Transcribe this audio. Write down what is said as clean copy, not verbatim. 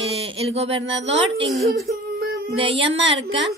El gobernador de Ayamarca